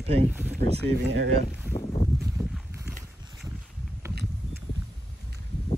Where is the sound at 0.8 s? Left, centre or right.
Right.